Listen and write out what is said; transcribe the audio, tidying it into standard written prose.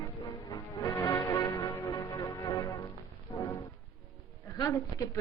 Галицьке.